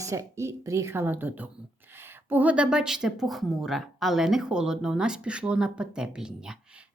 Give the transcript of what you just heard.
І приїхала додому. Погода, бачите, похмура, але не холодно, у нас пішло на потепління.